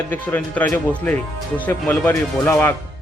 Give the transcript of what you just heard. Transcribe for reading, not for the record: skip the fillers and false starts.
अध्यक्ष रणजितराजे भोसले, जोसेफ मलबारी, भोला वाघ.